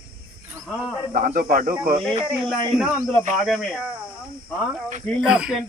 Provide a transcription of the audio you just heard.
దాంతో పాటు నేటివ్లైనా అందులో భాగమే. Field assistant.